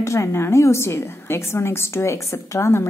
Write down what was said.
Letter N ആണ് use ചെയ്തത്. X1, X2, etcetera നമ്മൾ.